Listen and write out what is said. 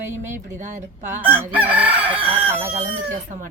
எப்பயுமே இப்படி தான் இருப்பாள், அமைதியாகவே இருப்பாள், கலகலன்னு பேச மாட்டாள்.